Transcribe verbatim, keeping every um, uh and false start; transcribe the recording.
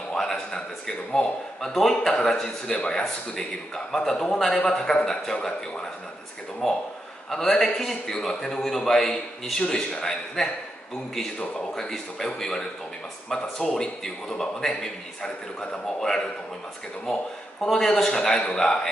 お話なんですけども、まあ、どういった形にすれば安くできるか、またどうなれば高くなっちゃうかっていうお話なんですけども、あの大体生地っていうのは手ぬぐいの場合に種類しかないんですね。分生地とか岡生地とかよく言われると思います。また総理っていう言葉もね、耳にされてる方もおられると思いますけども、この程度しかないのが、